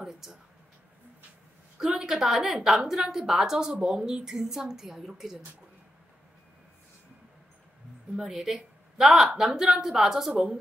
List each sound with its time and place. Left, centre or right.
0.0 s a sound: centre
1.8 s a woman's voice: centre
8.2 s a woman's voice: centre